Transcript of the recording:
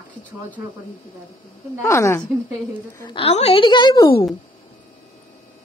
ଛଳ ଛଳ କରି। ହଁ ନା, ଆମ ଏଇଠି ଗାଇବୁ।